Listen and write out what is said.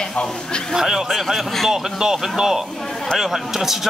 还有很多很多很多，还有这个汽车。